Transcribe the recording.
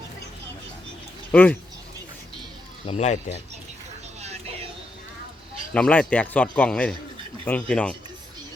เฮ้ย น้ำลายแตก น้ำลายแตกสอดกล้องเลยนี่เบิ่งพี่น้อง